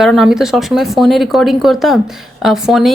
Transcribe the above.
কারণ আমি তো সবসময় ফোনে রেকর্ডিং করতাম, ফোনে।